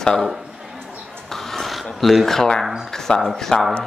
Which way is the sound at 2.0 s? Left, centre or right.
Centre.